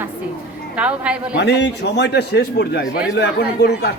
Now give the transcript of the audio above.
আছি, তাও ভাই বলে মানে সময়টা শেষ পর্যায়ে, মানে এখন গরু।